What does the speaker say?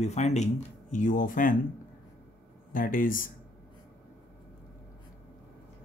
Be finding u of n, that is.